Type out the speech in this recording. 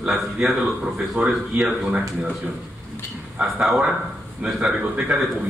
Las ideas de los profesores guías de una generación. Hasta ahora, nuestra biblioteca de